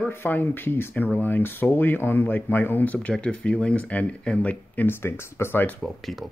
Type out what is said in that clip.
Find peace in relying solely on like my own subjective feelings and like instincts besides, well, people.